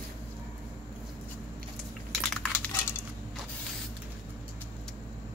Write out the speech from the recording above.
(no speech)